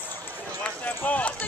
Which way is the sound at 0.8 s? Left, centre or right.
Left.